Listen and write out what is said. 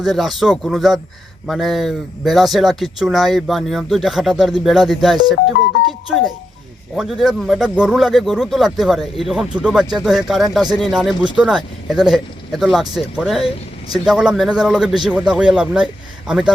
যে রাখছো কোনো জাত মানে বেড়া সেড়া কিচ্ছু নাই বা নিয়ম তো এটা খাটাতার দিয়ে বেড়া দিতে হয়, সেফটি বলতে কিচ্ছুই নাই। এখন যদি একটা গরু লাগে, গরু তো লাগতে পারে, এরকম ছোটো বাচ্চা তো হে কারেন্ট আসেনি না নি বুঝতো না, এত লাগছে। পরে চিন্তা করলাম ম্যানেজারের লগে বেশি কথা কইয়া লাভ নাই, আমি তার।